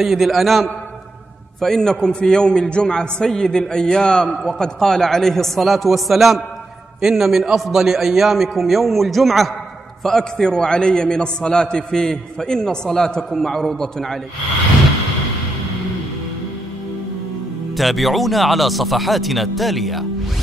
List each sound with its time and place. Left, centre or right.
0.0 s a man's voice: centre
1.6 s a man's voice: centre
10.3 s a man's voice: centre
17.7 s a man's voice: centre